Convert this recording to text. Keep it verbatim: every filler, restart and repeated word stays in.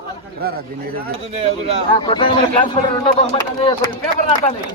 కొట్టండి మీరు క్లాస్ కొట్టండి. రెండో బహుమతి అందజేస్తారు. పేపర్ నాటాలి.